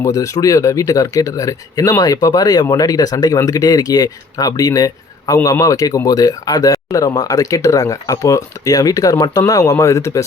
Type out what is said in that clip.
போது ஸ்டுடியோவில் வீட்டுக்காரர் கேட்டுறாரு, என்னம்மா எப்போ பாரு என் பொண்டாட்டிக்கிட்ட சண்டைக்கு வந்துக்கிட்டே இருக்கியே அப்படின்னு அவங்க அம்மாவை கேட்கும்போது அதை அம்மா அதை கேட்டுடுறாங்க. அப்போது என் வீட்டுக்கார் மட்டும்தான் அவங்க அம்மாவை எதிர்த்து பேச.